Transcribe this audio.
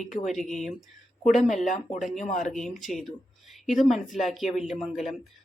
വരികയും കുടമെല്ലാം ഉടഞ്ഞു മാറുകയും ചെയ്തു. ഇത് മനസ്സിലാക്കിയ വില്വമംഗലം.